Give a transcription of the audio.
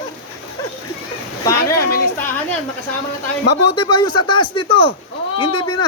Paano yan? May listahan yan. Makasama na tayo. Mabuti pa yung sa taas dito. Hindi.